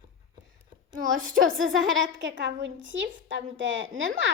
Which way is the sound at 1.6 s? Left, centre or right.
Right.